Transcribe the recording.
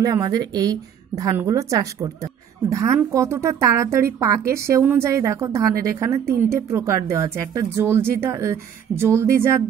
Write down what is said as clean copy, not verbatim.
আমাদের এই ধানগুলো চাষ করতে হয়। ধান কতটা তাড়াতাড়ি পাকে সে অনুযায়ী দেখো ধানের এখানে তিনটে প্রকার দেওয়া আছে। একটা জলদি জাত।